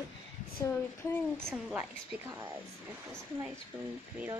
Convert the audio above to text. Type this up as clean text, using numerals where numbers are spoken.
So we put in some lights because we put some lights, we